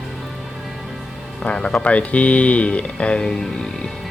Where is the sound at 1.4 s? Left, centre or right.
Centre.